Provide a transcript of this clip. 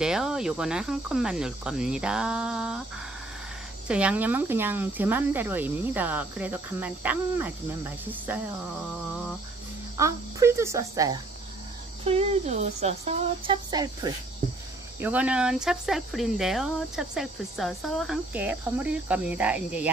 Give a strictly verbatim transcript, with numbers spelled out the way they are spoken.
요거는 한 컵만 넣을 겁니다. 저 양념은 그냥 제 맘대로입니다. 그래도 간만 딱 맞으면 맛있어요. 아, 풀도 썼어요. 풀도 써서 찹쌀풀. 요거는 찹쌀풀인데요. 찹쌀풀 써서 함께 버무릴 겁니다. 이제.